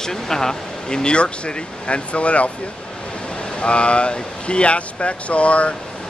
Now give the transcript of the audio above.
In New York City and Philadelphia. Key aspects are